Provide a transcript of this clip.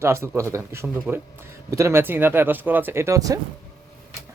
Tassel করা আছে, দেখেন কি সুন্দর করে ভিতরে ম্যাচিং ইনারটা অ্যাটাচ করা আছে। এটা হচ্ছে।